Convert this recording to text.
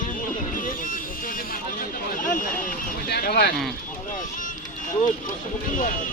হুম।